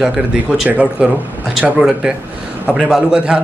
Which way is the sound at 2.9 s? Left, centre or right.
Centre.